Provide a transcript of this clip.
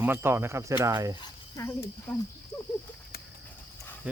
มาต่อนะครับเสียดาย หาหลีก่อน